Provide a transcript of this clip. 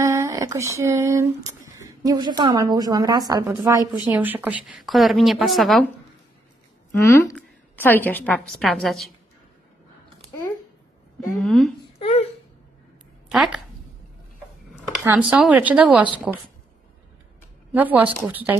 Jakoś nie używałam, albo użyłam raz, albo dwa i później już jakoś kolor mi nie pasował. Co idziesz sprawdzać? Tak? Tam są rzeczy do włosków. Do włosków tutaj.